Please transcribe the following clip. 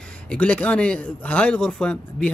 يقول لك أنا هاي الغرفة بها.